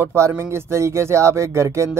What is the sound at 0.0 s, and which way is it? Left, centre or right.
Speech, right.